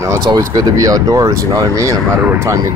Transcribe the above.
It's always good to be outdoors, you know what I mean? No matter what time you